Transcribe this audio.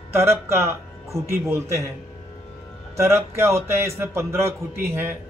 तरप का खूंटी बोलते हैं। तरप क्या होता है, इसमें 15 खूंटी हैं।